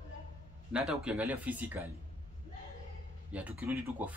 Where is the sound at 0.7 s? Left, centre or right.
Centre.